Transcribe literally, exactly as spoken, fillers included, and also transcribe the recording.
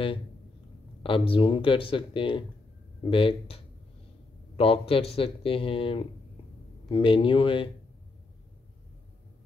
आप जूम कर सकते हैं, बैक टॉक कर सकते हैं, मेन्यू है।